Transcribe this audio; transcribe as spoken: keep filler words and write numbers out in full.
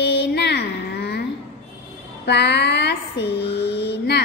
ના પાસેના.